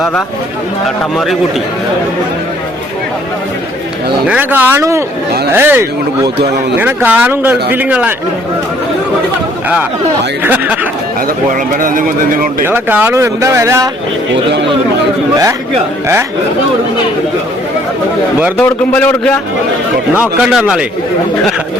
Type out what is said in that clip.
അതാ തട്ടമ്മറി കൂട്ടി ഇങ്ങനെ കാണൂ. ഏയ്, കൊണ്ട് പോത്ത് വാങ്ങാൻ. ഇങ്ങനെ കാണും ഗൾഫിൽ നിങ്ങളെ. ആ. അത് കുഴമ്പന കൊണ്ട്. നിങ്ങളെ കാണും. എന്താ വില? പോത്ത് വാങ്ങാൻ. ഏ ഏ വെറുതെ കൊടുക്കുമ്പോലെ കൊടുക്കുക. എന്നാ ഒക്കണ്ട എന്നാളേ.